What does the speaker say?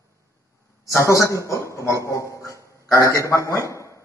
ছাত্ৰ ছাত্ৰীসকল, তোমালোকক কাৰণে কেইটামান মই।